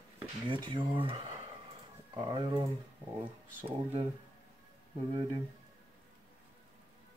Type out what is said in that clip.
Get your iron or solder ready.